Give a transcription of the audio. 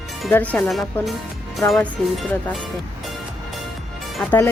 दर्शनाला पण प्रवासी उतरत असतात. आता.